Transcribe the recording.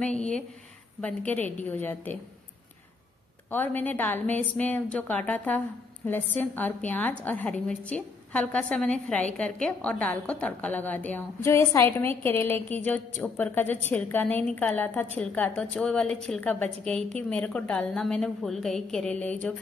में ये बन के रेडी हो जाते। और मैंने दाल में इसमें जो काटा था लहसुन और प्याज और हरी मिर्ची हल्का सा मैंने फ्राई करके और दाल को तड़का लगा दिया हूँ। जो ये साइड में करेले की जो ऊपर का जो छिलका नहीं निकाला था, छिलका तो वो वाले छिलका बच गई थी, मेरे को डालना मैंने भूल गई। करेले जो।